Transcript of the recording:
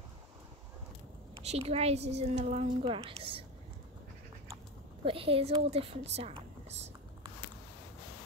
She grazes in the long grass, but hears all different sounds.